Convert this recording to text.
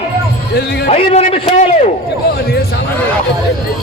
5 నిమిషాలు.